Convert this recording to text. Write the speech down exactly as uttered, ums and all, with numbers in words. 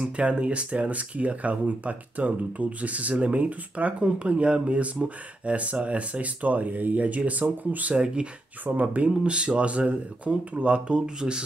Internas e externas que acabam impactando todos esses elementos para acompanhar mesmo essa, essa história. E a direção consegue, de forma bem minuciosa, controlar todos esses